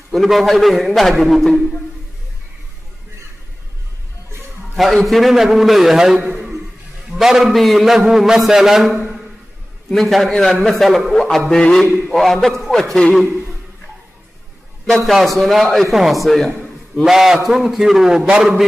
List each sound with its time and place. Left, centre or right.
0.1 s a man's voice: centre
4.7 s a man's voice: centre
6.2 s a sound: centre
7.2 s a man's voice: centre
10.3 s a man's voice: centre
10.6 s a man's voice: centre
11.8 s a man's voice: centre
14.9 s a man's voice: centre
17.0 s a man's voice: centre